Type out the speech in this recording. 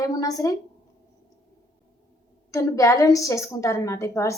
ఏమున్నా సరే తను బ్యాలెన్స్ చేసుకుంటారనమాట ఈ పర్సన్.